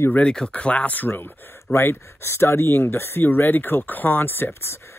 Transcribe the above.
Theoretical classroom, right? Studying the theoretical concepts.